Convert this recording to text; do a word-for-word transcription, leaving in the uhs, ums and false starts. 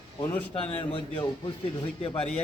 অনুষ্ঠানের মধ্যে উপস্থিত হইতে পারি।